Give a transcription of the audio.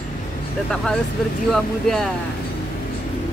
Tetap harus berjiwa muda.